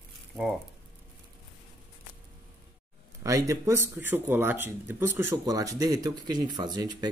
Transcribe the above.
Ó. Aí depois que o chocolate derreteu, o que que a gente faz? A gente pega